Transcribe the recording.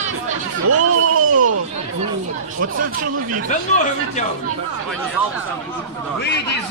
О! Оце чоловік. За ноги витягуй. Вийдіть.